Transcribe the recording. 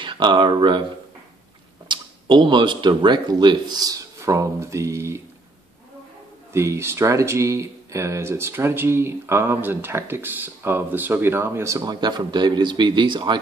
Are almost direct lifts from the strategy, is it strategy, arms and tactics of the Soviet Army or something like that from David Isbey. These